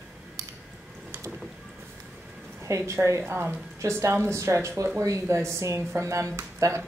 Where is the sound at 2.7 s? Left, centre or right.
Right.